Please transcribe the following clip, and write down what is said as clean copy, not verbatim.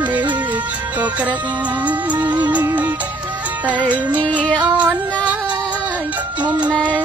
លឺក៏ក្រឹកទៅមីអូនអើយមុំនៅ។